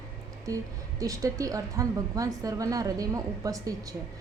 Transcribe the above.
તિષ્ઠતિ અર્થાત ભગવાન સર્વના હૃદયમાં ઉપસ્થિત છે.